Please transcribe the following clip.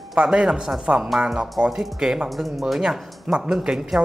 Và đây là một sản phẩm mà nó có thiết kế mặt lưng mới nha, mặt lưng kính theo.